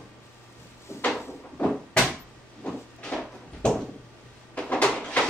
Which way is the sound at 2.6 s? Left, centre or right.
Centre.